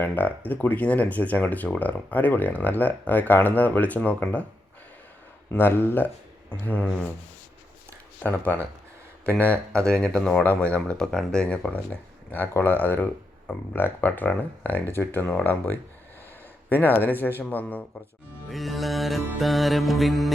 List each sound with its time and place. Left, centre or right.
0.0 s speech: left
5.5 s a man's voice: left
8.3 s speech: left
9.8 s speech: centre
10.4 s a man's voice: left
18.5 s music: centre